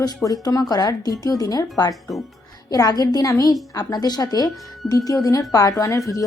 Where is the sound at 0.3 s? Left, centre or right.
Left.